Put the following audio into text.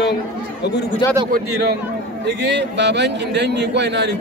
Agudu gujata ko dinong igi baban indeng ni ko inani.